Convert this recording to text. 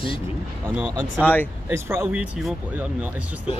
I know. And so Aye. It's pretty weird humour, but I'm not. It's just the